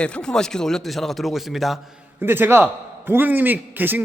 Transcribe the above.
상품화 시켜서 올렸더니 전화가 들어오고 있습니다. 근데 제가 고객님이 계신